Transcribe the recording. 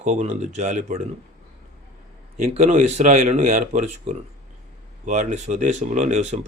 యాకోబునందు జాలిపడును, ఇంకను ఇశ్రాయేలును ఏర్పరచుకొనును, వారిని స్వదేశంలో నివసింప.